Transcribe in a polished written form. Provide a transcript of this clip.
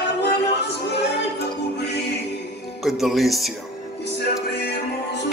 Que delícia!